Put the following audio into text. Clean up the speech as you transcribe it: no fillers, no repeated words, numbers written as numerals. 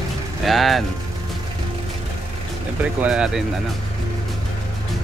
Ayan. Siyempre, kuha na natin ano.